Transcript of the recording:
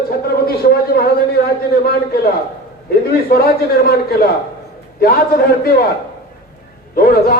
छत्रपती शिवाजी महाराजांनी राज्य निर्माण केलं, हिंदवी स्वराज्य निर्माण केलं, त्याच धर्तीवर 2000.